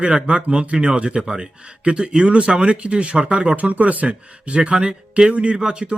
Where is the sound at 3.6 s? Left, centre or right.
Right.